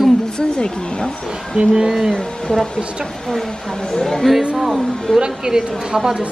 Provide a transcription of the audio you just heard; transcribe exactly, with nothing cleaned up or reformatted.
이건 무슨 색이에요? 얘는 보랏빛이 조금 가미돼요. 그래서 노란기를 좀 잡아줄.